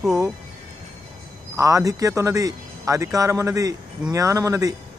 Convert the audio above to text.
ఆధిక్యత ఉన్నది, అధికారమున్నది, జ్ఞానమున్నది.